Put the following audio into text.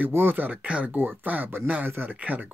It was at a category 5, but now it's at a category.